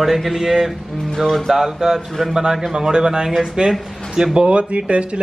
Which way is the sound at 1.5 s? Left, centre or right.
Centre.